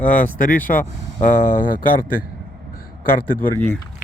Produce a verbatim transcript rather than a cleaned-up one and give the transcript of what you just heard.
Е, Старіша е, карти, карти дверні.